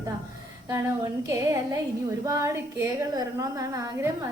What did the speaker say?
കാരണം 1K അല്ല, ഇനി ഒരുപാട് കേകൾ വരണമെന്നാണ് ആഗ്രഹം.